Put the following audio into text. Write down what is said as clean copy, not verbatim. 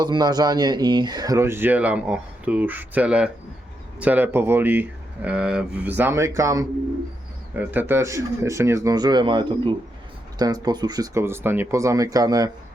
Rozmnażanie i rozdzielam. O, tu już cele powoli zamykam. Te też jeszcze nie zdążyłem, ale to tu w ten sposób wszystko zostanie pozamykane.